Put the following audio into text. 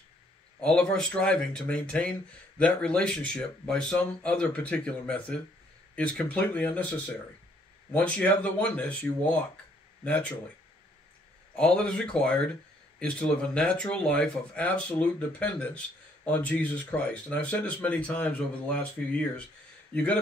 All of our striving to maintain that relationship by some other particular method is completely unnecessary. Once you have the oneness, you walk naturally. All that is required is to live a natural life of absolute dependence on Jesus Christ. And I've said this many times over the last few years. You got to